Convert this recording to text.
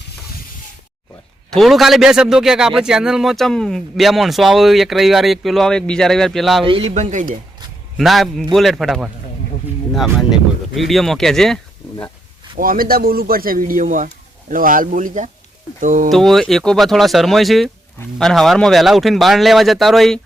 થોડું ખાલી બે શબ્દો કે આપણે ચેનલમાં ચમ બે માણસો આવે, એક રવિવારે એક પેલો આવે, એક બીજા રવિવારે પેલા આવે. દિલીપ બંધ કહી દે. ના, બોલે ફટાફટ. ના, માન નહીં બોલો. વિડીયો મૂક્યા છે. ના. ઓ, અમે ત્યાં બોલવું પડશે વિડીયોમાં, એટલે હાલ બોલી જા તો. તો એકોબા થોડા શરમોય છે અને હવારમાં વહેલા ઉઠીને બાણ લેવા જતા રહી.